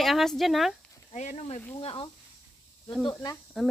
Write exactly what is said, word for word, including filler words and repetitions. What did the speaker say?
May ahas dyan ha? Ay ano, may bunga oh. Luto na. Ah,